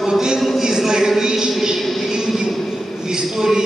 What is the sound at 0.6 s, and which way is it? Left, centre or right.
Speech, centre.